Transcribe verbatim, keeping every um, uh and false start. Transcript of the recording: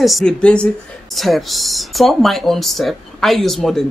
Is the basic steps. For my own step, I use more than.